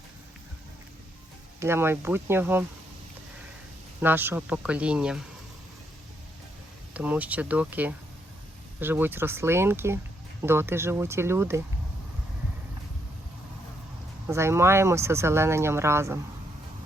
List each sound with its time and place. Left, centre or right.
1.5 s speech: centre
4.0 s speech: centre
6.9 s speech: centre
14.3 s speech: centre